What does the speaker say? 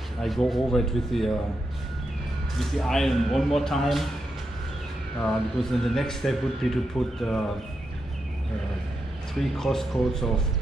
I go over it with the iron one more time, because then the next step would be to put 3 cross coats of